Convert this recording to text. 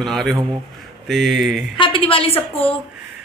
मना रहे होवो। ते हैप्पी दिवाली सबको।